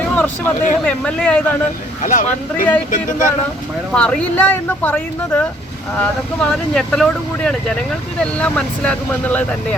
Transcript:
വർഷം അദ്ദേഹം MLA ആയതാണ്, മന്ത്രിയായിട്ടിരുന്നാണ്. പറയില്ല എന്ന് പറയുന്നത് അതൊക്കെ വളരെ ഞെട്ടലോടും കൂടിയാണ്. ജനങ്ങൾക്ക് ഇതെല്ലാം മനസ്സിലാകുമെന്നുള്ളത് തന്നെയാണ്.